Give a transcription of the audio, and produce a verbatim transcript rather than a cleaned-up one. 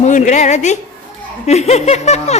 มื่นก็ได้แล้วติ